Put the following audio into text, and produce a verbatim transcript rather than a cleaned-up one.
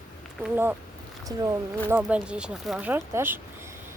No, trudno będzie iść na plażę też.